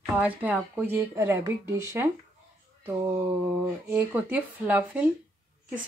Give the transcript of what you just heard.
आज मैं आपको ये एक अरेबिक डिश है, तो एक होती है फलाफिल। किस